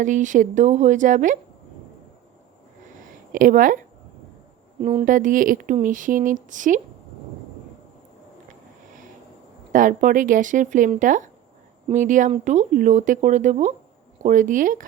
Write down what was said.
সেদ্ধও হয়ে যাবে। এবার নুনটা দিয়ে একটু মিশিয়ে নিচ্ছি। তারপরে গ্যাসের ফ্লেমটা মিডিয়াম টু লোতে করে দেব। করে দিয়ে।